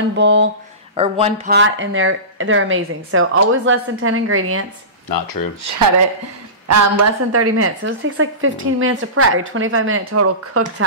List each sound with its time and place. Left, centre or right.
0.1 s a woman's voice: right
0.9 s speech: centre
1.5 s a woman's voice: right
5.1 s speech: left
6.7 s a woman's voice: right